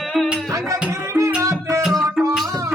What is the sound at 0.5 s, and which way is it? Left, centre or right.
Music, right.